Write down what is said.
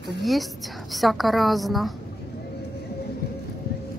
Есть всяко разно.